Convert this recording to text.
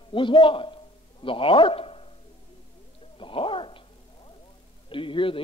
With what? The heart? The heart. Do you hear the